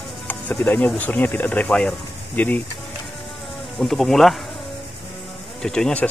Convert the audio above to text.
Setidaknya busurnya tidak dry fire. Jadi untuk pemula cocoknya saya